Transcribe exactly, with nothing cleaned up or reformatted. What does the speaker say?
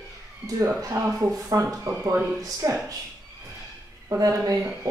Do a powerful front of body stretch. By that I mean